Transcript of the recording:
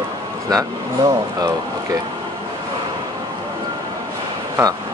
It's not? No. Oh, okay. Huh.